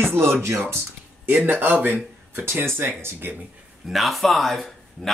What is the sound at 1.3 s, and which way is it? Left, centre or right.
Speech, right.